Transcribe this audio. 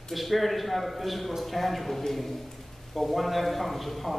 The Spirit is not a physical, tangible being, but one that comes upon